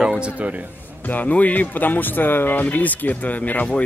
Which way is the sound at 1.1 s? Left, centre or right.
Left.